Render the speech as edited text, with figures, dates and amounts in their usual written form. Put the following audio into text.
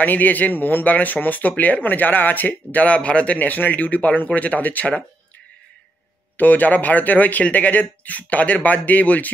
জানিয়ে দিয়েছেন মোহনবাগানের সমস্ত প্লেয়ার, মানে যারা আছে, যারা ভারতের ন্যাশনাল ডিউটি পালন করেছে তাদের ছাড়া, তো যারা ভারতের হয়ে খেলতে গেছে তাদের বাদ দিয়েই বলছি।